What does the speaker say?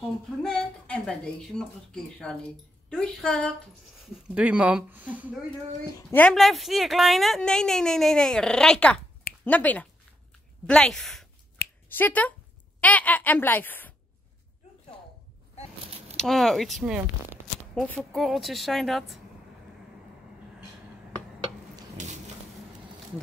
Compliment. En bij deze nog eens een keer, Sunny. Doei, schat. Doei, mam. Doei, doei. Jij blijft hier, kleine. Nee, nee, nee, nee, nee. Rijka. Naar binnen. Blijf. Zitten. En blijf. Oh, iets meer. Hoeveel korreltjes zijn dat?